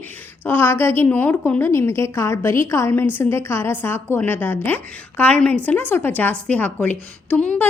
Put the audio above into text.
So ಹಾಗಾಗಿ ನೋಡಿಕೊಂಡು ನಿಮಗೆ ಬರೀ ಕಾಳು ಮೆಣಸಿಂದೇ ಖಾರ ಸಾಕು ಅನ್ನೋದಾದರೆ ಕಾಳು ಮೆಣಸನ್ನು ಸ್ವಲ್ಪ ಜಾಸ್ತಿ ಹಾಕ್ಕೊಳ್ಳಿ. ತುಂಬ.